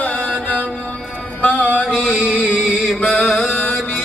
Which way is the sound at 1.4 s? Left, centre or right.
Left.